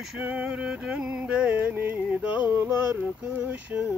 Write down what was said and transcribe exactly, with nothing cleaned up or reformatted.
Düşürdün beni dağlar kışı.